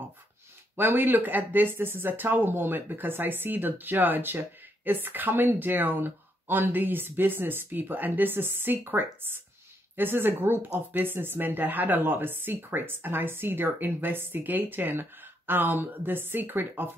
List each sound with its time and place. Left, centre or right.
0.7 s speech: right